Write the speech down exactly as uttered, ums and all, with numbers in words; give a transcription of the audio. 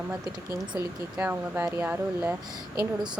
ஏமாத்திட்டு இருக்கீங்கன்னு சொல்லி கேட்க, அவங்க வேறு யாரும் இல்லை, என்னோட.